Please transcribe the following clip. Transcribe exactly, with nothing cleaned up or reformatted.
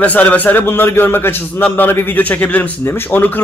Vesaire vesaire, bunları görmek açısından bana bir video çekebilir misin demiş. Onu.